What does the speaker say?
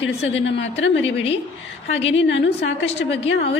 ತಿಳಿಸೋದನ್ನು ಮಾತ್ರ ಮರಿಬೇಡಿ. ಹಾಗೆಯೇ ನಾನು ಸಾಕಷ್ಟು ಬಗ್ಗೆ.